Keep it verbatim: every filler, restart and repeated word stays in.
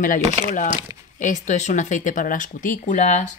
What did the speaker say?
Yo sola. Esto es un aceite para las cutículas.